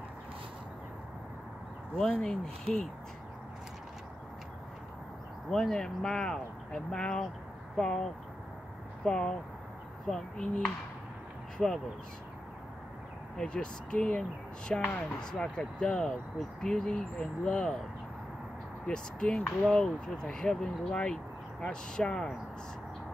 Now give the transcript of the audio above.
Run in heat. Run a mile far, far from any troubles. As your skin shines like a dove with beauty and love, your skin glows with a heavenly light that shines.